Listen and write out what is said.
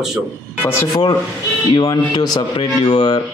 First of all, you want to separate your